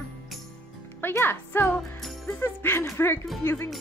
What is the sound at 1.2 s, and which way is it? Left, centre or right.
Speech, left.